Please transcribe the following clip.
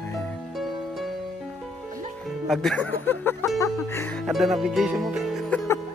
Ayan. Adda navigation mo.